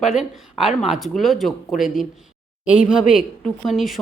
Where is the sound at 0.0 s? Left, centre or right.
Centre.